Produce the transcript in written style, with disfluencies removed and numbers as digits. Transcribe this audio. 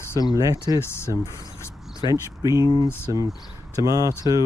Some lettuce, some French beans, some tomato.